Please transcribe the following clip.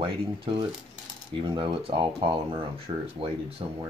Weighting to it, even though it's all polymer, I'm sure it's weighted somewhere.